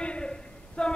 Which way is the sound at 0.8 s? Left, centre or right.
Left.